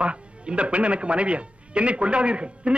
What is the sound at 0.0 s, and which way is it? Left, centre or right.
Speech, right.